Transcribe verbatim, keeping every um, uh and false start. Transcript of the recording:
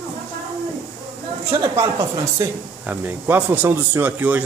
Je ne parle pas français. Amém. Qual a função do senhor aqui hoje?